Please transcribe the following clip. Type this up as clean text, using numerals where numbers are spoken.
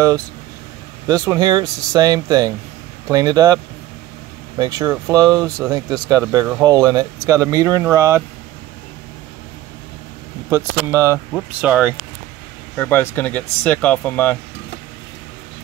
This one here, it's the same thing. Clean it up, make sure it flows. I think this got a bigger hole in it. It's got a metering rod. You put some, whoops, sorry. Everybody's gonna get sick off of my